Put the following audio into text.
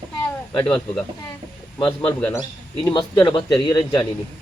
Mat ಮಲ್ಪುಗ. ಮಲ್ಪುಗನ? ಇನ್ನು ಮಸ್ತ್ ಜನ ಬರ್ತಾರೆ ಈ ರಂಜಾನಿ.